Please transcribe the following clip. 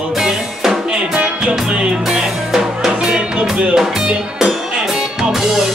And your man Mac is in the building. And my boy.